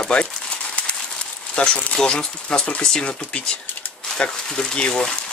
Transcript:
Так что он не должен настолько сильно тупить, как другие его.